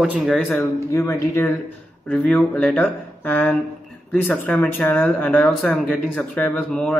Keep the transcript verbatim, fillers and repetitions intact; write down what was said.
Watching guys, I will give my detailed review later, and please subscribe my channel. And I also am getting subscribers more.